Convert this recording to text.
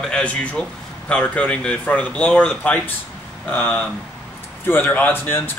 As usual, powder coating the front of the blower, the pipes, a few other odds and ends.